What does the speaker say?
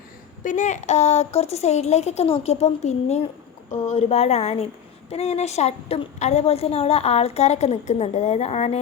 പിന്നെ കുറച്ച് സൈഡിലേക്കൊക്കെ നോക്കിയപ്പം പിന്നെയും ഒരുപാട് ആനയും പിന്നെ ഇങ്ങനെ ഷർട്ടും അതേപോലെ തന്നെ അവിടെ ആൾക്കാരൊക്കെ നിൽക്കുന്നുണ്ട്. അതായത് ആനയെ.